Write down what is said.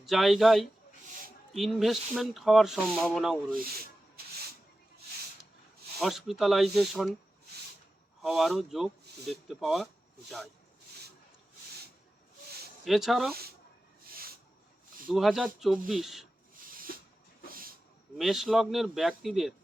জায়গায় ইনভেস্টমেন্ট হওয়ার সম্ভাবনাও রয়েছে। হসপিটালাইজেশন হওয়ারও যোগ দেখতে পাওয়া যায়। এছাড়াও 2024 মেষ লগ্নের ব্যক্তিদের।